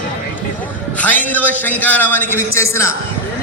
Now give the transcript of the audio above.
హైందవ శంఖారావానికి విచ్చేసిన.